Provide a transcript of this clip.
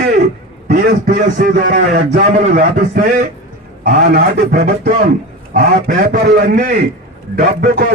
TSPSC ద్వారా ఎగ్జాములు రాపిస్తే ఆనాటి ప్రభుత్వం ఆ పేపర్లన్నీ డబ్బు కోసం.